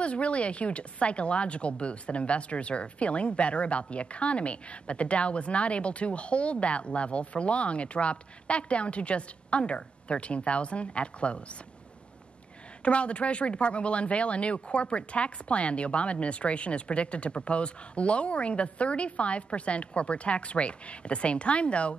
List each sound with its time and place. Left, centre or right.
0.0 s speech: left
12.8 s speech: left